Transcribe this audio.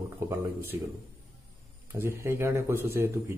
ক'ৰবালৈ গুচি গ'লোঁ। আজি সেইকাৰণে কৈছোঁ যে এইটো।